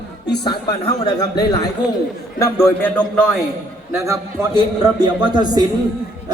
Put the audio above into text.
อีสานบ้านเฮานะครับ หลายๆ วง นำโดยแม่นกน้อยนะครับ พ่อเอกระเบียบวาทะศิลป์